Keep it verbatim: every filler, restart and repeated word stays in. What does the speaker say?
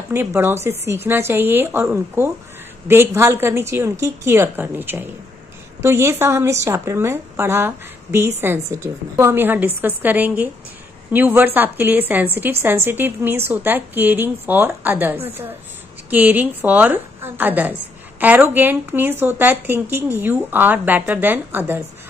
अपने बड़ों से सीखना चाहिए और उनको देखभाल करनी चाहिए, उनकी केयर करनी चाहिए। तो ये सब हमने इस चैप्टर में पढ़ा बी सेंसिटिव में। तो हम यहाँ डिस्कस करेंगे न्यू वर्ड्स आपके लिए। Sensitive, sensitive means होता है caring for others, caring for others. Arrogant means होता है thinking you are better than others.